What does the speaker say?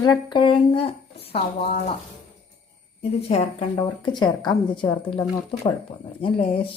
ഉരുളക്കിഴങ്ങ്, സവാള ഇത് ചേർക്കേണ്ടവർക്ക് ചേർക്കാം, ഇത് ചേർത്തില്ലെന്നോർത്ത് കുഴപ്പമൊന്നുമില്ല. ഞാൻ ലേശം.